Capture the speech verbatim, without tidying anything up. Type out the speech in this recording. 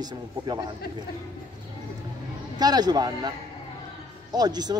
Siamo un po' più avanti. Quindi. Cara Giovanna, oggi sono